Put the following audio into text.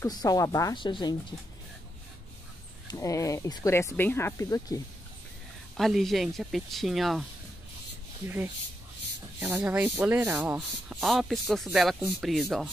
Que o sol abaixa, gente, escurece bem rápido aqui. Olha ali, gente, a Petinha, ó. Quer ver? Ela já vai empoleirar, ó. Ó o pescoço dela comprido, ó.